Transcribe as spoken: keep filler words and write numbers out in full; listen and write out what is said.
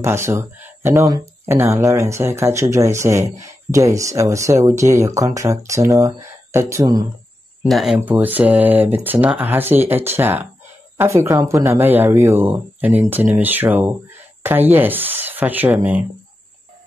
Mpa so. Ɛno ɛna Lawrence ɛka kyerɛ Joyce sɛ, Joyce, ɛwɔ sɛ wogye yɛ contract no atum, na mpo sɛ metena aha sei akyi a, afei koraa mpo na mɛyare o. Ɛno nti no mesrɛ wo, ka yes fa kyerɛ me.